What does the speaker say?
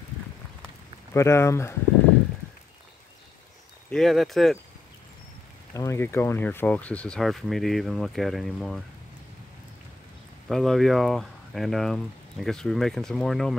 But yeah, that's it. I'm gonna get going here, folks. This is hard for me to even look at anymore. But I love y'all, and I guess we'll be making some more No.